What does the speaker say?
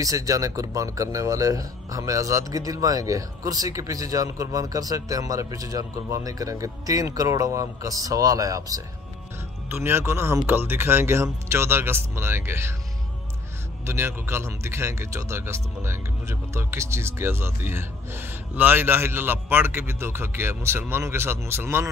से जानें कुर्बान करने वाले हमें आज़ादगी दिलवाएंगे? कुर्सी के पीछे जान कुर्बान कर सकते हैं, हमारे पीछे जान कुर्बान नहीं करेंगे। 3 करोड़ अवाम का सवाल है आपसे। दुनिया को ना हम कल दिखाएंगे, हम 14 अगस्त मनाएंगे। दुनिया को कल हम दिखाएंगे, 14 अगस्त मनाएंगे। मुझे बताओ, किस चीज़ की आज़ादी है? ला इलाहा इल्लल्लाह पढ़ के भी धोखा किया है मुसलमानों के साथ, मुसलमानों।